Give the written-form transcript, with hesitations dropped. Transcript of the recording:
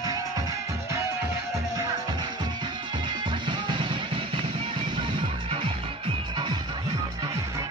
(no speech)